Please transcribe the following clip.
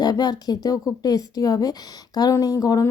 যাবে আর খেতেও খুব টেস্টি হবে, কারণ এই গরমে।